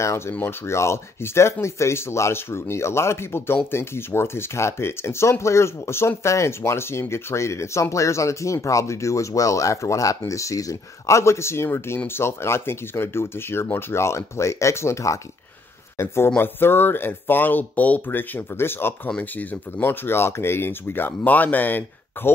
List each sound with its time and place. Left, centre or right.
0.3 s speech: left
19.0 s speech: left